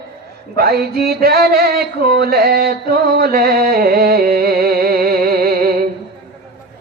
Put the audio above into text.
বাইজিদের কোলে তুলে।